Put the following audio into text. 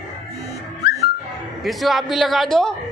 किसु आप भी लगा दो।